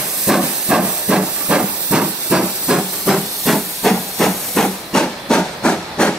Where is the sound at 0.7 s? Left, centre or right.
Centre.